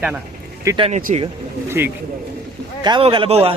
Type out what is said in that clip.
टिटाण्याची का? ठीक. काय भाव गेला भाऊ हा?